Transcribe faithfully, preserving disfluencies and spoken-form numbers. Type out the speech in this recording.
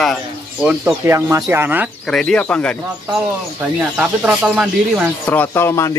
Untuk yang masih anak, ready apa enggak nih? Trotol banyak, tapi trotol mandiri, Mas. Trotol mandiri.